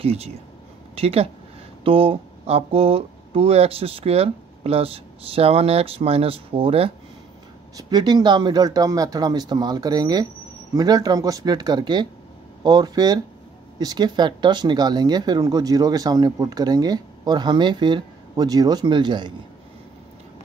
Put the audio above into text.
कीजिए। ठीक है, तो आपको 2x² plus 7x minus 4 है। Splitting the middle term method हम इस्तेमाल करेंगे, मिडल टर्म को स्प्लिट करके और फिर इसके फैक्टर्स निकालेंगे, फिर उनको जीरो के सामने पुट करेंगे और हमें फिर वो जीरोस मिल जाएगी।